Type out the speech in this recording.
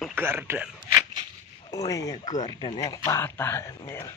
Gardan. Oh iya, gardan yang patah.